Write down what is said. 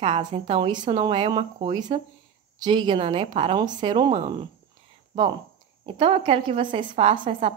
Casa. Então, isso não é uma coisa digna, né, para um ser humano. Bom, então eu quero que vocês façam essa